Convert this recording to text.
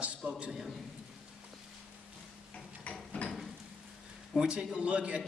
Spoke to him. When we take a look at